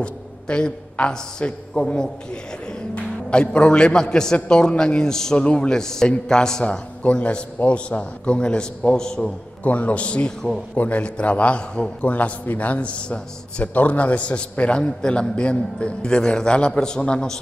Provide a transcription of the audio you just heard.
Usted hace como quiere. Hay problemas que se tornan insolubles en casa, con la esposa, con el esposo, con los hijos, con el trabajo, con las finanzas. Se torna desesperante el ambiente y de verdad la persona no